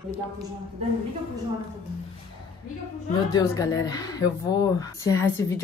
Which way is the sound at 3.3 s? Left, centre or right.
Centre.